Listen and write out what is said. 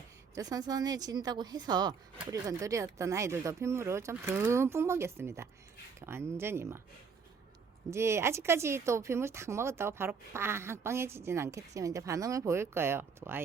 저 선선해진다고 해서 뿌리 건드렸던 아이들도 빗물을 좀 듬뿍 먹였습니다. 완전히 막 이제 아직까지 또 빗물 탁 먹었다고 바로 빵빵해지진 않겠지만 이제 반응을 보일 거예요. 두 아이.